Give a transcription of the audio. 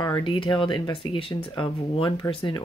Are detailed investigations of one person.